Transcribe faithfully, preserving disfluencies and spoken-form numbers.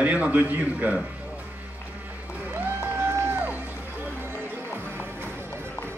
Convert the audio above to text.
Арена Дудинка.